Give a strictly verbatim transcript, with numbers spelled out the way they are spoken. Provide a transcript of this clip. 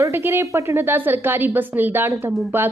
ಕೊರಟಗೆರೆ ಪಟ್ಟಣದ ಸರ್ಕಾರಿ ಬಸ್ ನಿಲ್ದಾಣದ ಮುಂಭಾಗ.